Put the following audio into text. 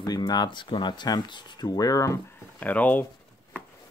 Not gonna attempt to wear them at all.